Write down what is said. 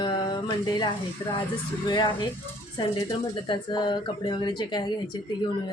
मंडेला आहे, तर आजच वेळ आहे संडे, तर म्हटलं त्याचं कपडे वगैरे जे काय घ्यायचे ते घेऊन येऊया.